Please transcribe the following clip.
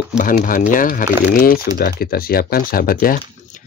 Bahan-bahannya hari ini sudah kita siapkan sahabat ya.